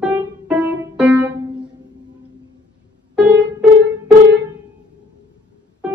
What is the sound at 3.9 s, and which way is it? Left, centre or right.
Music, right.